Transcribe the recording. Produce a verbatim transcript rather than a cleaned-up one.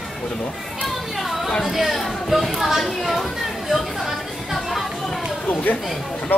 어디 넣어? 아니요. 여기서 아니요. 여기서 만드신다고 하고. 찍어보게?